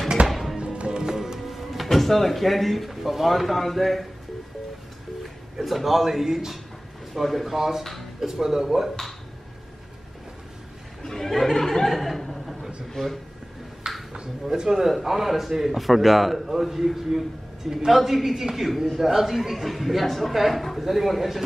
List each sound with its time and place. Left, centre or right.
0.3 s music: centre
0.7 s music: right
1.1 s speech: centre
5.6 s speech: centre
7.5 s a man's voice: centre
11.0 s speech: centre
11.3 s a sound: centre
11.9 s chuckle: centre
12.9 s speech: centre
13.9 s a sound: centre
14.5 s a man's voice: centre